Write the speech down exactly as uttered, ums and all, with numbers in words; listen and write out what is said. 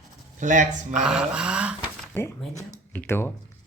Flex મારો. તો.